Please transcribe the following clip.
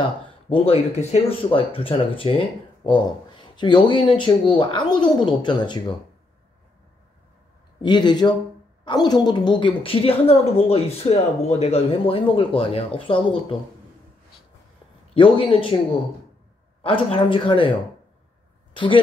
뭔가 이렇게 세울 수가 좋잖아, 그치? 지금 여기 있는 친구 아무 정보도 없잖아, 지금. 이해되죠? 아무 정보도 뭐 길이 하나라도 뭔가 있어야 뭔가 내가 해먹을 거 아니야. 없어, 아무것도. 여기 있는 친구 아주 바람직하네요. 두 개.